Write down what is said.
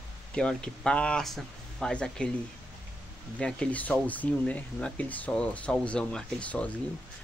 Tem hora que passa, faz aquele, vem aquele solzinho, né? Não é aquele solzão, mas aquele solzinho.